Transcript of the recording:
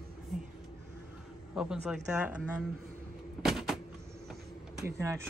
Opens like that, and then you can actually